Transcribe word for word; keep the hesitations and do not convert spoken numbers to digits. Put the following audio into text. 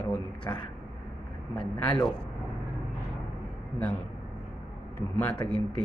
Magkaroon ka at manalo ng tumataginting.